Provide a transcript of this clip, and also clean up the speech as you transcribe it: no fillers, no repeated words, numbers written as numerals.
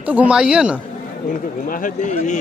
तो घुमाइए ना। उनको घुमा दे।